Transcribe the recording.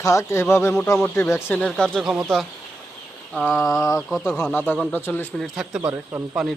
খাক। এভাবে মোটামুটি ভ্যাকসিনের কার্যক্ষমতা কতক্ষণ, আধা ঘন্টা 40 মিনিট থাকতে পারে, কারণ পানি।